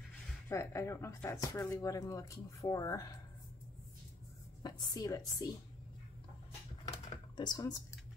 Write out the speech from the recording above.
But I don't know if that's really what I'm looking for. Let's see, let's see. This one's